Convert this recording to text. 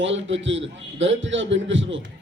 Volunteer వచ్చి డైరెక్ట్గా బెనిఫిషరు.